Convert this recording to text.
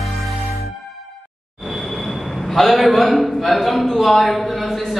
Hello everyone, welcome to our YouTube channel.